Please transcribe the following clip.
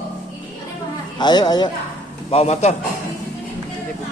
Ayo, ayo. Bawa motor.